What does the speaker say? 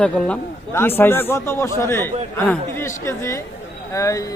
করলাম কি সাইজ? গত বছরে 30 কেজি।